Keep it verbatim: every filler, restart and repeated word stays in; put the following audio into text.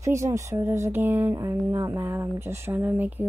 Please don't show those again. I'm not mad. I'm just trying to make you.